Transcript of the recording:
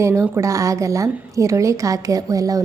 ಏನೂ ಕೂಡ ಆಗಲ್ಲ. ಈರುಳ್ಳಿ ಕಾಕಿ ಎಲ್ಲ.